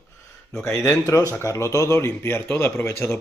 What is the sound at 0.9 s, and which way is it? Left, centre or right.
A man's voice, left.